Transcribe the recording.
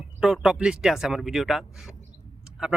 Top লিস্টে আছে আমার ভিডিওটা। আপনারা।